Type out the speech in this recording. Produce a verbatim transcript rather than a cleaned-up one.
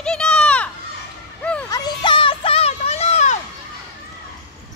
Dina! Arisa, Asal, tolong!